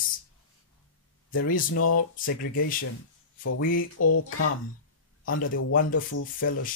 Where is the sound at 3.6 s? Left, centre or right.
Left.